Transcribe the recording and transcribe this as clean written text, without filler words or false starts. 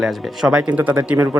আসবে। সবাই কিন্তু তাদের টিমের উপর।